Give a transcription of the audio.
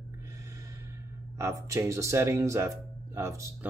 I've changed the settings. I've done